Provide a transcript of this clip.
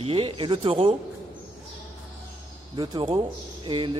Et le taureau est